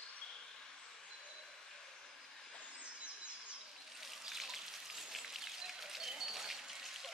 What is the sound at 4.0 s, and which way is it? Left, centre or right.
Raindrop, centre.